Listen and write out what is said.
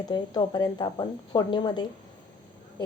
तोपर्यंत आपण फोडणीमध्ये.